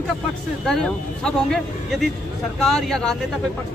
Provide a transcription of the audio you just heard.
का पक्ष दर सब होंगे। यदि सरकार या राजनेता कोई पक्ष।